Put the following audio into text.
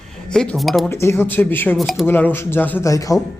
এই তো মোটামুটি এই হচ্ছে বিষয়বস্তুগুলো, আর ওষুধ যা আছে তাই খাও।